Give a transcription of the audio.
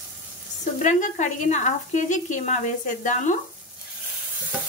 శుభ్రంగా కడిగిన half KG keema వేసేద్దాము.